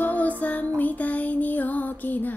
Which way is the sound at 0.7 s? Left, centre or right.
Left.